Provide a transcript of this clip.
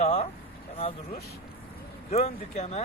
Temel duruş. Döndük hemen.